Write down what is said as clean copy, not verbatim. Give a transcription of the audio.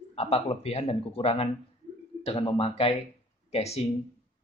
Apa kelebihan dan kekurangan dengan memakai casing?